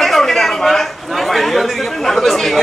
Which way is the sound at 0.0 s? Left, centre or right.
Centre.